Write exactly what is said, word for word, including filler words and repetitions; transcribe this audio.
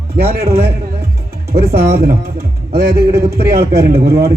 ഞാനിടുന്ന ഒരു സാധനം, അതായത് ഇവിടെ ഒത്തിരി ആൾക്കാരുണ്ട്, ഒരുപാട്.